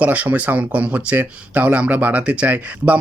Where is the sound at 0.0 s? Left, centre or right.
Right.